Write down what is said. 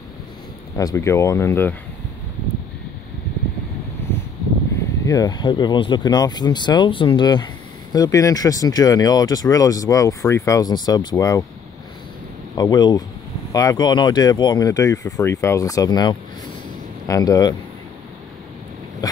as we go on. And yeah, hope everyone's looking after themselves, and it'll be an interesting journey. Oh, I've just realised as well, 3,000 subs, wow. I've got an idea of what I'm going to do for 3,000 subs now, and